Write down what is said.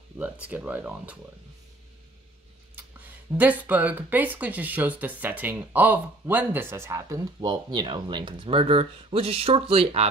Let's get right on to it. This book basically just shows the setting of when this has happened. Well, you know, Lincoln's murder, which is shortly